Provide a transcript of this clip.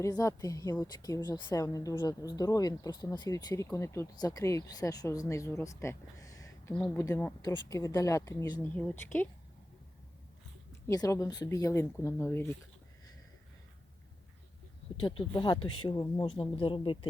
Різати гілочки вже все, вони дуже здорові. Просто на слідуючий рік вони тут закриють все, що знизу росте. Тому будемо трошки видаляти ніжні гілочки і зробимо собі ялинку на Новий рік. Хоча тут багато чого можна буде робити.